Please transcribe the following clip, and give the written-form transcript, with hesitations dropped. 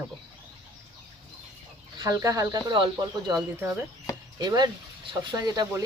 নেব। হালকা হালকা করে অল্প অল্প জল দিতে হবে। এবার সবসময় যেটা বলি।